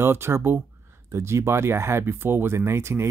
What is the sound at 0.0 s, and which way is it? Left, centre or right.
Speech, right.